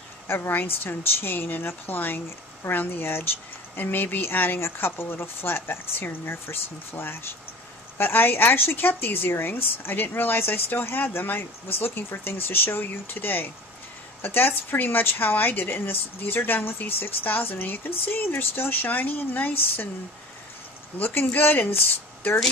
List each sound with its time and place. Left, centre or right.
0.8 s a woman's voice: left
21.0 s a woman's voice: left